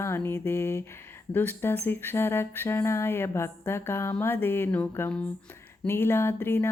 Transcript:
నిదే దుష్టశిక్షరక్షణాయ భక్తకామధేనుకం. Neeladri.